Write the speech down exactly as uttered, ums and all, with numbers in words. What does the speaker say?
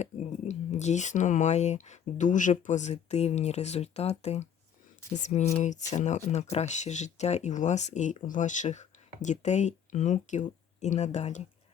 Дійсно має дуже позитивні результати, змінюється на, на краще життя і у вас, і у ваших дітей, внуків, і надалі.